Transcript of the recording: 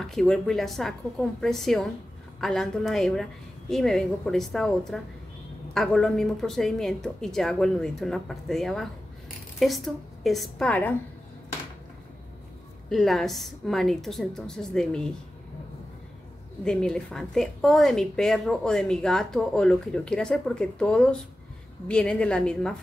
Aquí vuelvo y la saco con presión, alando la hebra, y me vengo por esta otra, hago lo mismo procedimiento y ya hago el nudito en la parte de abajo. Esto es para las manitos entonces de mi elefante o de mi perro o de mi gato o lo que yo quiera hacer, porque todos vienen de la misma.